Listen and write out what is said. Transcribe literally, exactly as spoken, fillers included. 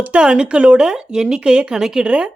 மொத்த அணுக்களோட எண்ணிக்கையை கணக்கிடுற.